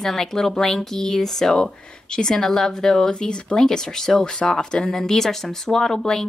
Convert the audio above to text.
And like little blankies, so she's gonna love those. These blankets are so soft. And then these are some swaddle